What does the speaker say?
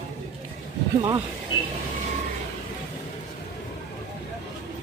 মা।